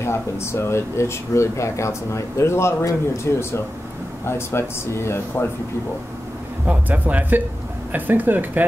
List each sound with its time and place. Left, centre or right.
0.0 s speech: left
6.6 s speech: right